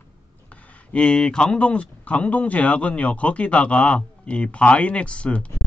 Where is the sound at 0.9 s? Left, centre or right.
Left.